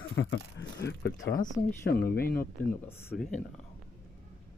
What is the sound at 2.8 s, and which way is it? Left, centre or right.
Speech, centre.